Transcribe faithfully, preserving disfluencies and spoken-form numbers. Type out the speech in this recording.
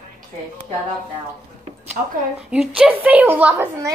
Okay, shut up now. Okay. You just say you love us and then.